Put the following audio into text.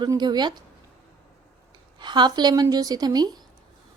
घेऊयात. Half lemon juice इथे मी.